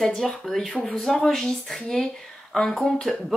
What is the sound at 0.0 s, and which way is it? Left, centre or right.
Speech, centre.